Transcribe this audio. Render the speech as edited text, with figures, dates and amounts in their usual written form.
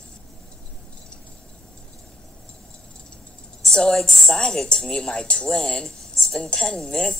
So excited to meet my twin. It's been 10 minutes.